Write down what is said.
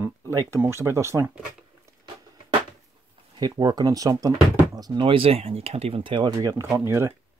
Like the most about this thing. Hate working on something that's noisy and you can't even tell if you're getting continuity.